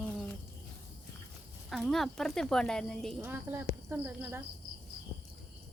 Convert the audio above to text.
അങ്ങ് അപ്പുറത്ത് പോണ്ടായിരുന്നല്ലേ? മക്കളെ അപ്പുറത്തുണ്ടായിരുന്നടാ.